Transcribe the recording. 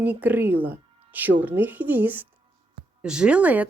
Крила, чорний хвіст, жилет.